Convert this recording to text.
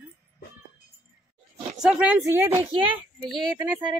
So friends ये देखिए, ये इतने सारे।